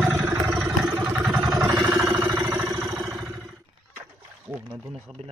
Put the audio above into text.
Oh, nandun na sa kabila.